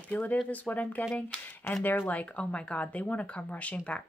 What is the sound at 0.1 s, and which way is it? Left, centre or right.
Speech, left.